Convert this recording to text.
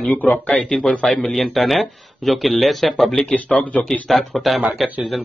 New crop का 18.5 million ton है, जो कि लेस है पब्लिक स्टॉक जो कि स्टार्ट होता है मार्केट सीजन।